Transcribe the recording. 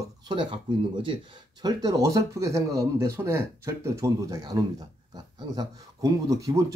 손에 갖고 있는 거지, 절대로 어설프게 생각하면 내 손에 절대로 좋은 도자기 안 옵니다. 그러니까 항상 공부도 기본적으로.